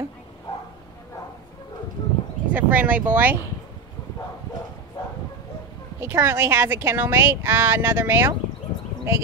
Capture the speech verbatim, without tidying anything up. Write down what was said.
He's a friendly boy. He currently has a kennel mate, uh, another male. They